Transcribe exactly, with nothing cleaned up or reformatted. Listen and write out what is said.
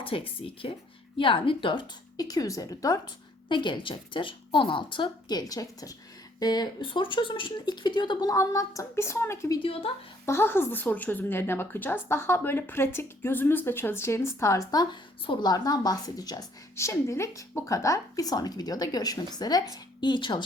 altı eksi iki yani dört. iki üzeri dört ne gelecektir? on altı gelecektir. Ee, soru çözümü şimdi ilk videoda bunu anlattım. Bir sonraki videoda daha hızlı soru çözümlerine bakacağız. Daha böyle pratik, gözümüzle çözeceğimiz tarzda sorulardan bahsedeceğiz. Şimdilik bu kadar. Bir sonraki videoda görüşmek üzere. İyi çalışmalar.